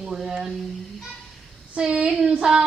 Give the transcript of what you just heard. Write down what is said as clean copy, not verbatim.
Nguyện xin.